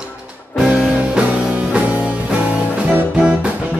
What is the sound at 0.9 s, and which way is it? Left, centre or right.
Music, right.